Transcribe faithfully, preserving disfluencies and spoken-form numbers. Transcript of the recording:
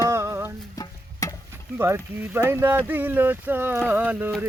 বারকি বাইনা দিল চলো।